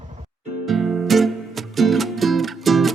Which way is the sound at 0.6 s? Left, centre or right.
Centre.